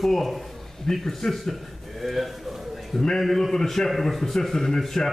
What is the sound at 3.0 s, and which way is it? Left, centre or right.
A man's voice, centre.